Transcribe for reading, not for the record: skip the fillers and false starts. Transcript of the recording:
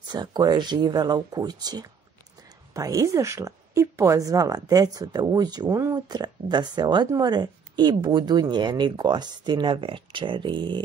Koja je živela u kući. Pa izašla i pozvala decu da uđu unutra, da se odmore i budu njeni gosti na večeri.